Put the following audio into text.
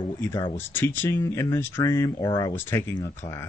Either I was teaching in this dream or I was taking a class.